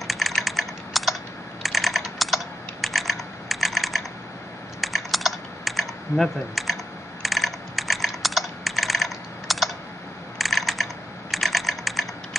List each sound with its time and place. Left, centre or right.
0.0 s typing: centre
7.2 s computer keyboard: centre
11.3 s typing: centre